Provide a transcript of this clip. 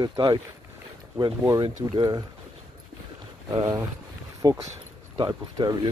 Tyke went more into the fox type of terrier.